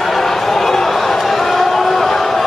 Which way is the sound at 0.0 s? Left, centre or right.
Centre.